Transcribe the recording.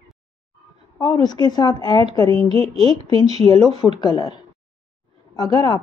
और उसके साथ ऐड करेंगे 1 pinch yellow food colour. अगर आप।